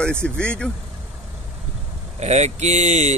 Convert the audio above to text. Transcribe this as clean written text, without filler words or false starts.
Esse vídeo é que